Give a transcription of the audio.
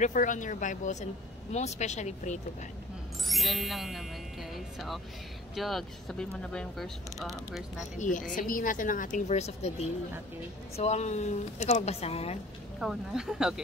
Refer on your Bibles and most especially pray to God. Yan lang naman, guys. So, Jogs, sabihin mo na ba yung verse natin today? Yes, sabihin natin ang ating verse of the day. Okay. So, ikaw magbasa. Ikaw na. Okay.